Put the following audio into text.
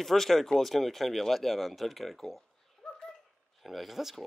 First kind of cool, it's going to kind of be a letdown on third kind of cool. And be like, oh, that's cool.